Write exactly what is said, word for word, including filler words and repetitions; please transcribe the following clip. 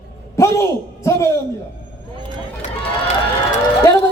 바로 잡아야 합니다. 여러분.